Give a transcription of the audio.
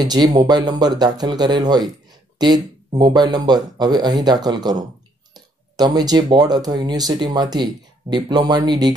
જે mobile number દાખલ કરેલ હોય તે મોબાઈલ નંબર હવે અહીં દાખલ કરો. તમે જે બોર્ડ અથવા યુનિવર્સિટીમાંથી ડિપ્લોમાની ડિગ્રી.